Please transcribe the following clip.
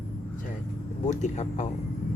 ใช่ บูตติดครับ เอา